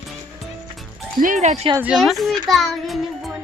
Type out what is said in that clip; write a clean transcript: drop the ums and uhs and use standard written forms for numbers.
Ne ilaç yazacaksınız? Geçmi dalgını.